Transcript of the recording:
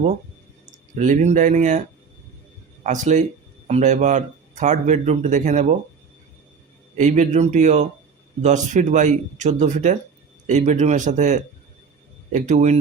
Living ডাইনিংয়ে আসলেই আমরা এবার থার্ড বেডরুমটি দেখে নেব। এই বেডরুমটিও 10 ফিট বাই 14 ফিটের। এই বেডরুমের সাথে একটি উইন্ডো।